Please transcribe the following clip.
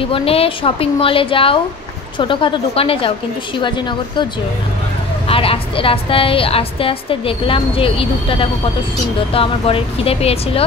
জীবনে শপিং মলে যাও, ছোটোখাটো দোকানে যাও, কিন্তু শিবাজিনগরকেও যেও না। আর রাস্তায় আস্তে আস্তে দেখলাম যে ইঁদুরটা দেখো কত সুন্দর। তো আমার বরের খিদে পেয়েছিল।